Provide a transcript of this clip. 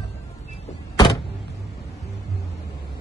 (no speech)